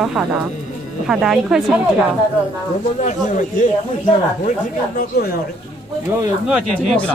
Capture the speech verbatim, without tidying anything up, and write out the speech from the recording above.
好的，好的，一块钱一条。有有，我进行。